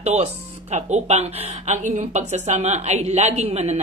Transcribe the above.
Upang ang inyong pagsasama ay laging mananatili.